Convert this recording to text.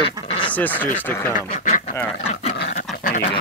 Sisters to come. All right, there you go.